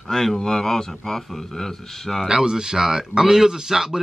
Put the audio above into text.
I ain't gonna lie, if I was her Papa, that was a shot. That was a shot. I mean, it was a shot, but